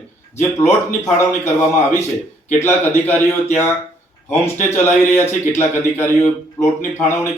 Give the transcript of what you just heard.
જે પ્લોટની ફાળવણી કરવામાં આવી છે, કેટલાક અધિકારીઓ ત્યાં હોમસ્ટે ચલાવી રહ્યા છે, કેટલાક અધિકારીઓ પ્લોટની ફાળવણી.